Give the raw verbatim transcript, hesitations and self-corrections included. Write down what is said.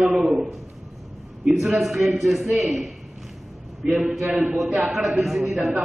Insurance claim చేస్తే, claim చేయడానికి పోతే అక్కడ తెలిసింది ఇదంతా.